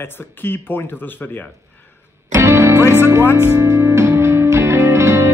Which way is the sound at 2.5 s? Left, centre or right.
Right.